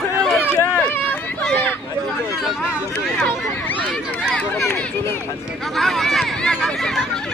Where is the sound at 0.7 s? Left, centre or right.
Centre.